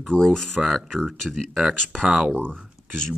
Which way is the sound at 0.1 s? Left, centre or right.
Centre.